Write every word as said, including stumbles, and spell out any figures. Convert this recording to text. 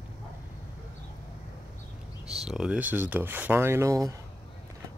So this is the final.